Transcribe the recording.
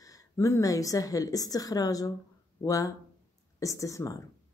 مما يسهل استخراجه واستثماره.